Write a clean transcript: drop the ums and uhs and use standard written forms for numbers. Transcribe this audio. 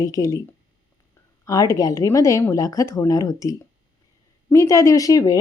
केली. आर्ट गॅलरीमध्ये मुलाखत होणार होती. मी त्या दिवशी वेळ.